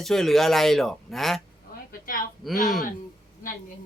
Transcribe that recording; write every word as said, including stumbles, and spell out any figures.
ช่วยเหลืออะไรหรอกนะ โอ้ยก็เจ้า อืม เจ้าอันนั่นอยู่